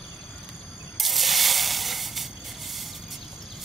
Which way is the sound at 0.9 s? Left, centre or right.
Centre.